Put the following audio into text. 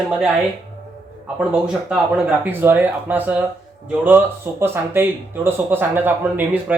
मध्ये आहे. आपण बघू शकता, आपण ग्राफिक्सद्वारे आपणास जेवढं सोपं सांगता येईल तेवढं सोपं सांगण्याचा आपण नेहमीच प्रयत्न.